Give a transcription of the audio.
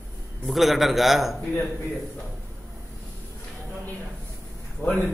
புக்கில் கரெக்டாக இருக்கா? PDF.